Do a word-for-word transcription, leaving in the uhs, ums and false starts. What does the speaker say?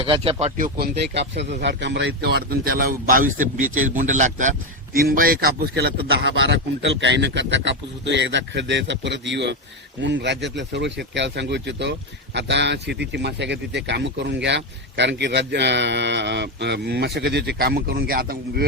जगाच्या पाठीवर कोणत्याही कापसाचं झाड कमरा इतकं वाढतं आणि त्याला बावीस ते बेचाळीस बोंडे लागतात. तीन बाय एक कापूस केला तर दहा बारा क्विंटल काही न करता कापूस होतो. एकदा खत द्यायचा, परत येऊ. म्हणून राज्यातल्या सर्व शेतकऱ्याला सांगू इच्छितो, आता शेतीची मशागतीचे कामं करून घ्या, कारण की राज्य अं, अं, मशागतीचे कामं करून घ्या. आता वेळ.